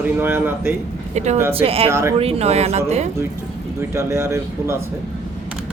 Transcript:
নয়ানাতেই। এটা হচ্ছে 1 ভরি নয় আনাতে। দুইটা লেয়ারের ফুল আছে।